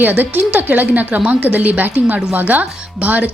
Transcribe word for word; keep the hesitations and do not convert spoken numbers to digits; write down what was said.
ಅದಕ್ಕಿಂತ ಕೆಳಗಿನ ಕ್ರಮಾಂಕದಲ್ಲಿ ಬ್ಯಾಟಿಂಗ್ ಮಾಡುವಾಗ ಭಾರತ.